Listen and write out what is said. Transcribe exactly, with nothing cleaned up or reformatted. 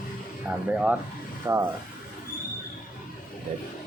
ผ่าน BIOS ก็ เดี๋ยว